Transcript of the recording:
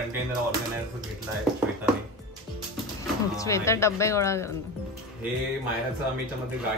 Container organiser घेतला आहे श्वेताने. श्वेता डब्बे गोळा करून. हे मायराचं आम्ही याच्यामध्ये गाडी.